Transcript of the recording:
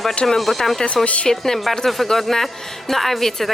Zobaczymy, bo tamte są świetne, bardzo wygodne. No a wiecie,